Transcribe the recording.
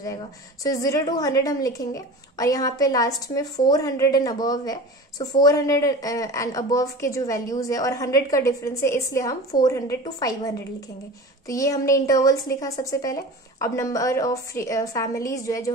जाएगा। सो 0 to 100 हम लिखेंगे और यहाँ पे लास्ट में 400 एंड अबव है। सो 400 एंड अबव के जो वैल्यूज़ है और 100 का डिफरेंस है, इसलिए हम 400 to 500 लिखेंगे। तो ये हमने इंटरवल्स लिखा सबसे पहले। अब number of families जो है, जो